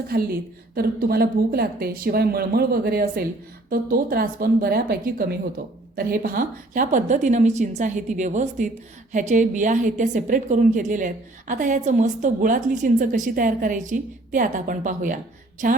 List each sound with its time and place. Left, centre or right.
0.1 s a woman's voice: right